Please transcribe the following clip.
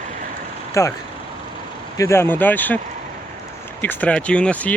Так, підемо далі. X3 у нас є.